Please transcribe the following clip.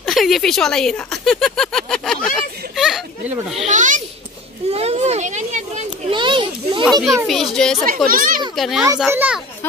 ये फिश वाला ये रहा। अब ये फिश जो है सबको डिस्ट्रीब्यूट कर रहे हैं।